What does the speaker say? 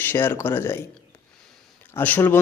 Share করা যায়। আসল।